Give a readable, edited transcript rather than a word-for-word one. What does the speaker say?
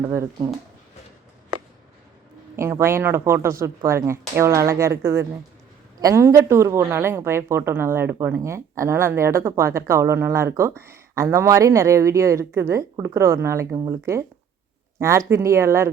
இருக்குங்க. எங்கள் பையனோட ஃபோட்டோ ஷூட் பாருங்கள், எவ்வளோ அழகாக இருக்குதுன்னு. எங்கே டூர் போனாலும் எங்கள் பையன் ஃபோட்டோ நல்லா எடுப்பானுங்க. அதனால் அந்த இடத்த பார்க்குறக்கு அவ்வளோ நல்லாயிருக்கும். அந்த மாதிரி நிறைய வீடியோ இருக்குது, கொடுக்குற ஒரு நாளைக்கு உங்களுக்கு. நார்த் இந்தியாலாம்.